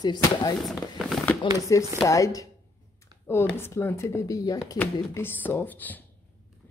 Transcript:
Safe side. On the safe side. Oh, this plantain, they be yucky, they be soft.